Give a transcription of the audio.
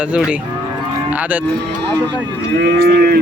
जोडी आदत.